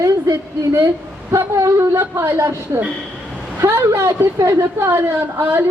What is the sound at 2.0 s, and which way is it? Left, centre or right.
A woman's voice, right.